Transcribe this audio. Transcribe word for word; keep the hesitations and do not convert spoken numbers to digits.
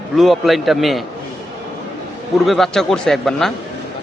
Blue অফলাইনটা মেয়ে। পূর্বে বাচ্চা করছে একবার না?